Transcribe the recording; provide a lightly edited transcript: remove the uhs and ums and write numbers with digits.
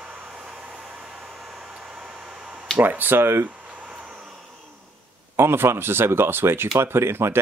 Right, so on the front, as I say, we've got a switch. If I put it into my